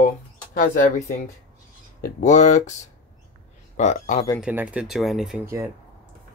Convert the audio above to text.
Has everything. It works, but I haven't connected to anything yet.